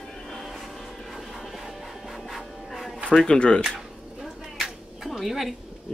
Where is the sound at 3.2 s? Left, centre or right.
Left.